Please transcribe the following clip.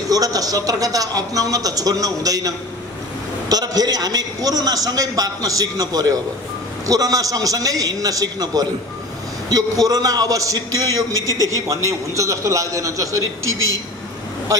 एउटा त सतर्कता अपनाउन त छोड्न हुँदैन, तर फेरि हामी कोरोनासँगै बाँच्न सिक्न पर्यो। अब कोरोना सँगसँगै हिँड्न सिक्न पर्यो। यो कोरोना अब सिद्धियो यो मितिदेखि भन्ने हुन्छ जस्तो लाग्दैन। जसरी टिबी।